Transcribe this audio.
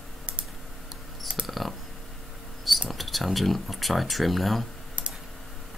So, snap to tangent. I'll try trim now.